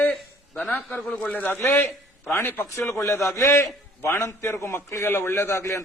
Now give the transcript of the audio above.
ದನ ಕರುಗಳಿಗೆ ಒಳ್ಳೇದಾಗ್ಲಿ, ಪ್ರಾಣಿ ಪಕ್ಷಿಗಳಿಗೆ ಒಳ್ಳೇದಾಗ್ಲಿ, ಬಾಣಂತಿಯರಿಗೂ ಮಕ್ಕಳಿಗೆಲ್ಲ ಒಳ್ಳೇದಾಗ್ಲಿ ಅಂತ.